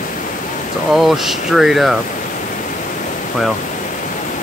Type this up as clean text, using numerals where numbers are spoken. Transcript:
It's all straight up. Well,